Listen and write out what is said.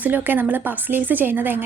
ബ്ലൗസിലൊക്കെ നമ്മൾ puff sleeves ചെയ്യുന്നത്.